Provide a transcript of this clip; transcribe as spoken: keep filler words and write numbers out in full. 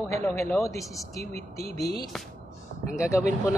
Hello, hello. This is Kiwi T V. Ang gagawin po